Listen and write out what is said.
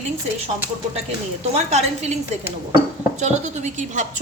Feelings এই সম্পর্কটাকে নিয়ে। তোমার কারেন্ট ফিলিংস দেখে নেবো। চলো তো, তুমি কি ভাবছো?